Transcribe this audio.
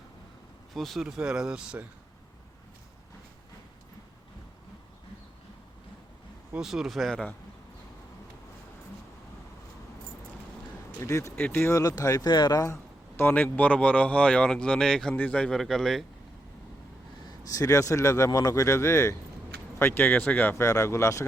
প্রচুর পেয়ারা ধরছে, প্রচুর পেয়ারা। এটি হলো থাই পেয়ারা। তো অনেক বড় বড় হয়। অনেকজনে এখান দিয়ে যাইবার কালে সিরিয়াস হইলা যায়, মনে কইরা যে পাইকা গেছে গা পেয়ারাগুলো। আসলে।